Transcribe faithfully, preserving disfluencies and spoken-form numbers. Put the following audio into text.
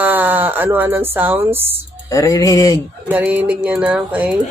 Ano ng sounds. Narinig. Narinig niya na, okay.